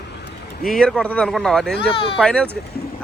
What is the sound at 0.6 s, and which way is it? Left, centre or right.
Speech, centre.